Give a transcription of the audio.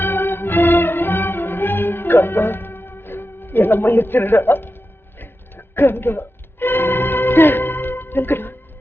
கந்தா, என்ன மன்னிச்சிருடா கந்தா. எங்கடா?